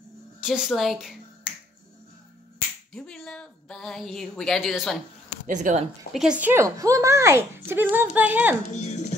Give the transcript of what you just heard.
Just like to be loved by you. We gotta do this one. This is a good one. Because true, who am I to be loved by him?